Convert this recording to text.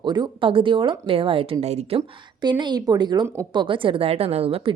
ഒരു പകുതിയോളം വേവായിട്ടുണ്ടായിരിക്കും. പിന്നെ ഈ പൊടികളും ഉപ്പൊക്കെ ചെറുതായിട്ട് നന്നായി.